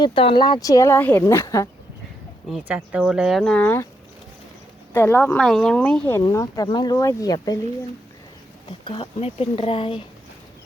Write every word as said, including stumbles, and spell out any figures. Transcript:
ตอนราดเชื้อเราเห็นนะ นี่จะโตแล้วนะ แต่รอบใหม่ยังไม่เห็นเนาะแต่ไม่รู้ว่าเหยียบไปหรือยัง แต่ก็ไม่เป็นไร